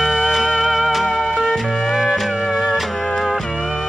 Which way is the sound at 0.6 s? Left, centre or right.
Centre.